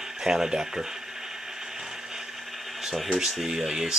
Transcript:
Panadapter. So here's the